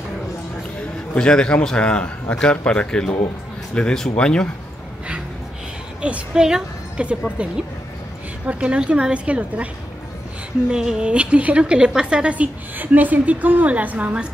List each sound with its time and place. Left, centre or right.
1.1 s a man's voice: centre
5.9 s a woman's voice: centre
8.5 s a woman's voice: centre
10.7 s a woman's voice: centre